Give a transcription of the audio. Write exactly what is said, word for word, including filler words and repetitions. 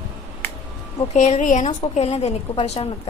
वो खेल रही है ना, उसको खेलने दे निक्कू, परेशान मत कर।